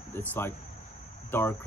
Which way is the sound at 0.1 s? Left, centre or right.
Centre.